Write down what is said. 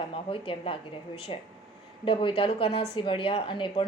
હોય તેમ લાગી રહ્યું છે. ડભોઈ તાલુકાના સીમળિયા અને પણ.